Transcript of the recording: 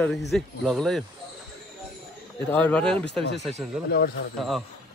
खिचेँ भ्लगलाई। यता अगाडिबाट होइन, बिस्तारै बिस्तारै साइड साइड। अँ।